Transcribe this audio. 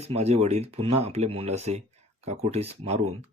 माझे वडील पुन्हा आपले मुंडासे काकुटीस मारून.